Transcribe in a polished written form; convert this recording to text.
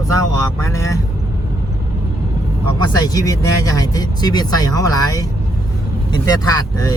เศร้าออกมาแน่ ออกมาใส่ชีวิตแน่อย่าให้ชีวิตใส่เฮาหลาย เป็นแต่ทาส